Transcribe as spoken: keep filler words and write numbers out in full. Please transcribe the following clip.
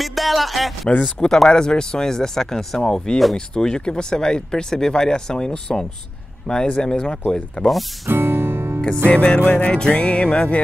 Dela é. Mas escuta várias versões dessa canção ao vivo, em estúdio, que você vai perceber variação aí nos sons. Mas é a mesma coisa, tá bom? 'Cause even when I dream of you.